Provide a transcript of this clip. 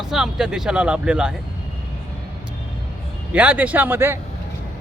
वारसा आमच्या देशाला लाभलेला आहे. या देशामध्ये.